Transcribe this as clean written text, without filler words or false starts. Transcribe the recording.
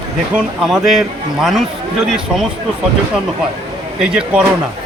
দেখুন, আমাদের মানুষ যদি সমস্ত সচেতন হয়, এই যে করোনা।